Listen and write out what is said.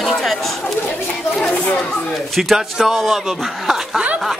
Touch. She touched all of them.